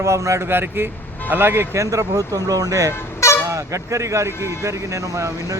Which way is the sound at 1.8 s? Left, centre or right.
Right.